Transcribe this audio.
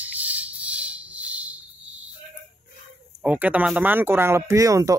Oke teman-teman, kurang lebih untuk